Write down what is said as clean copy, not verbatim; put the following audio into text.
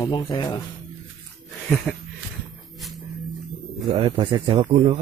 Ngomong saya soalnya bahasa Jawa kuno.